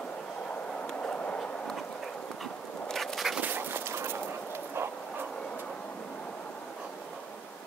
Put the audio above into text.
(no speech)